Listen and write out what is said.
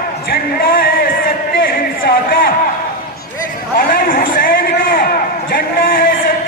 झंडा है सत्य हिंसा का, अलम हुसैन का झंडा है सत्य।